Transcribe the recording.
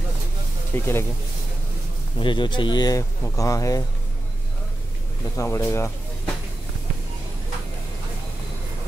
ठीक है, लेकिन मुझे जो चाहिए वो कहाँ है देखना पड़ेगा।